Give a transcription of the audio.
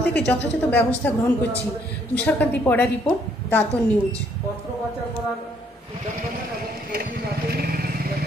থেকে যথাযথ ব্যবস্থা গ্রহণ করছি। তুষারকান্তি পড়া রিপোর্ট, দাঁতন নিউজ। অস্ত্রোপচার করার সিদ্ধান্ত নেন এবং ওই দিন রাতেই।